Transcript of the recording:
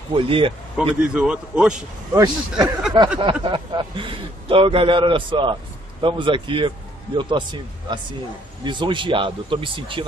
Acolher. Como diz o outro, oxe. Oxe. Então, galera, olha só. Estamos aqui e eu tô assim, lisonjeado. Eu tô me sentindo.